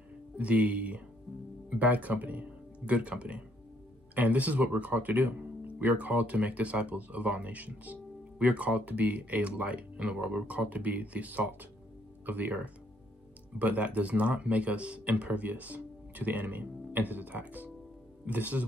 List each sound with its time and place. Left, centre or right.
0.4 s speech: right